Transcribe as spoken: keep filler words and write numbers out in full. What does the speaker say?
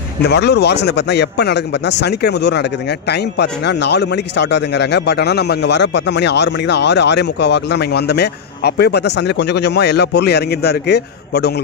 இந்த வடலூர் வார சந்தை பார்த்தீங்கன்னா எப்போ நடக்கும் பார்த்தீங்கன்னா சனிக்கிழமை தூரம் நடக்குதுங்க. டைம் பார்த்தீங்கன்னா நாலு மணிக்கு ஸ்டார்ட் ஆகுதுங்கிறாங்க. பட் ஆனால் நம்ம இங்கே வர பார்த்தா மணி ஆறு மணிக்கு தான், ஆறு ஆறே முக்கால் வாக்கில் தான் நம்ம இங்கே வந்தோமே. அப்போயே பார்த்தா சந்தையில் கொஞ்சம் கொஞ்சமாக எல்லா பொருளும் இறங்கிட்டு தான் இருக்குது. பட் உங்களுக்கு.